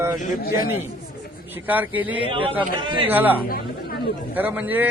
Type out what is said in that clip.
बिबट्यानी शिकार केली, त्याचा मृत्यू झाला. खरं म्हणजे.